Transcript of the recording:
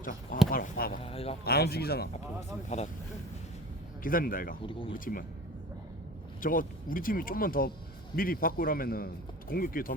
자, 봐라, 봐봐. 아, 이거 안 움직이잖아. 앞으로 갔으면 받았다. 기다린다 이가. 우리 공이. 우리 팀은. 저거 우리 팀이 좀만 더 미리 바꾸라면은 공격기 더.